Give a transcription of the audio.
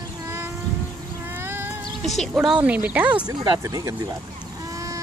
इसी उड़ाओ नहीं बेटा। उड़ाते नहीं, गंदी बात है।